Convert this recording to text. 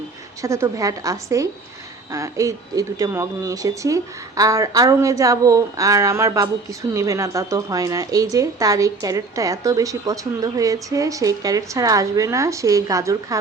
সাথে তো ভ্যাট আছেই। এই এই দুটো মগ নিয়ে এসেছি। আর আড়ংয়ে যাব, আর আমার বাবু কিছু নেবে না তা তো হয় না। এই যে তার এই ক্যারেটটা এত বেশি পছন্দ হয়েছে, সেই ক্যারেট ছাড়া আসবে না, সে গাজর খাবে।